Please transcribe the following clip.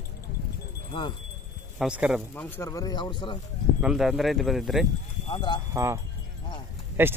ಹಾಂ. ನಮಸ್ಕಾರ. ನಮಸ್ಕಾರ, ಬರ್ರಿ. ಯಾವ ಸರ? ನಮ್ದು ಅಂದ್ರೆ ಇದು ಬಂದಿದ್ರಿ. ಆಂಧ್ರ. ಹಾಂ. ಎಷ್ಟು?